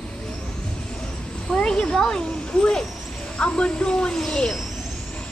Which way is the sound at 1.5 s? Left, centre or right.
Left.